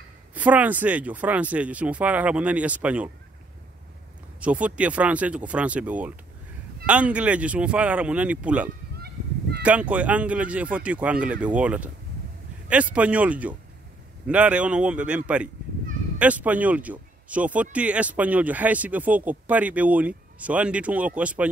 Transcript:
Français jo, si mo faala hara mo nani espagnol. So fotti e français jo, ko français ɓe wolta. Anglais jo, si mo faala hara mo nani pulal. Kanko e anglais jo e fotti ko anglais ɓe wolata. Espagnol jo, ndaare onon wonɓe ɓen Paris. Espagnol jo, so fotti e espagnol jo, hay si ɓe fof ko Paris ɓe woni, so anndi tun o ko espagnol.